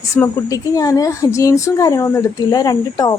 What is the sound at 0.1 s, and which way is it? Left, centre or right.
Speech, centre.